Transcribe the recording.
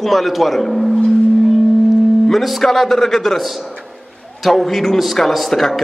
ማለቱ አይደለም። ምን እስካላደረገ ድረስ? ተውሂዱን እስካላስተካከለ።